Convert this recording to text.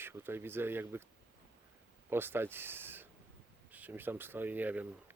Tutaj widzę jakby postać z czymś tam stoi, nie wiem.